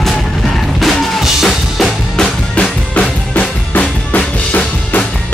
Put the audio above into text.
(no speech)